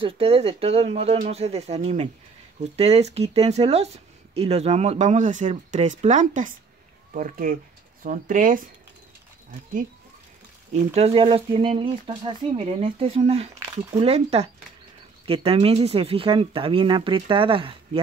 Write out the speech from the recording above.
Ustedes de todos modos no se desanimen. Ustedes quítenselos y los vamos a hacer tres plantas, porque son tres aquí. Y entonces ya los tienen listos así. Miren, esta es una suculenta que también, si se fijan, está bien apretada. Ya.